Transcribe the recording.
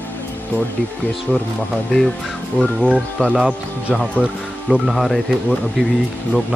तो डिपकेश्वर महादेव और वो तालाब जहाँ पर लोग नहा रहे थे और अभी भी लोग।